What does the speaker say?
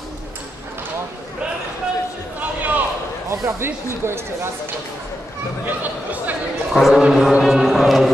Dobra, wypnij go jeszcze raz. Kolejny zawodnik.